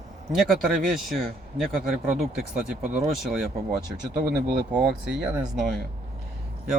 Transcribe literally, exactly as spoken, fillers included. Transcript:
Некоторые вещи, некоторые продукти, кстати, подорожчали, я побачив. Чи то вони були по акції, я не знаю. Я